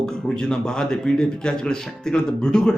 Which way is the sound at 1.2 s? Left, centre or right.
Left.